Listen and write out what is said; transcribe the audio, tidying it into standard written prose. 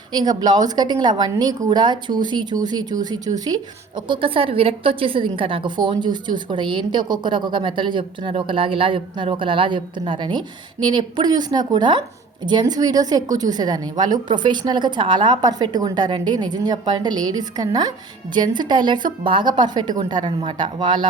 ఇంకా బ్లౌజ్ కటింగ్లు అవన్నీ కూడా చూసి చూసి చూసి చూసి ఒక్కొక్కసారి విరక్తి వచ్చేసేది. ఇంకా నాకు ఫోన్ చూసి చూసి కూడా ఏంటి ఒక్కొక్కరు ఒక్కొక్క మెథడ్లు చెప్తున్నారు, ఒకలాగా ఇలా చెప్తున్నారు, ఒకరు అలా చెప్తున్నారని. నేను ఎప్పుడు చూసినా కూడా జెంట్స్ వీడియోస్ ఎక్కువ చూసేదాన్ని. వాళ్ళు ప్రొఫెషనల్గా చాలా పర్ఫెక్ట్గా ఉంటారండి. నిజం చెప్పాలంటే లేడీస్ కన్నా జెంట్స్ టైలర్స్ బాగా పర్ఫెక్ట్గా ఉంటారనమాట. వాళ్ళ.